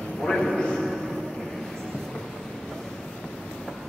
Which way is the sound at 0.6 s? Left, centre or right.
Left.